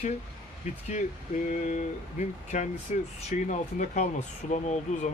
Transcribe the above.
Ki bitkinin kendisi şeyin altında kalmasın. Sulama olduğu zaman.